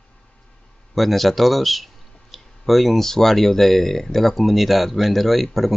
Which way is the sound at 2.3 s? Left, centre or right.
Centre.